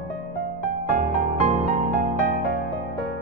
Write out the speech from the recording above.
(no speech)